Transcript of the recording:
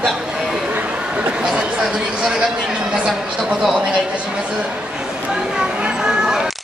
浅草振袖学院の皆さん、一言お願いいたします。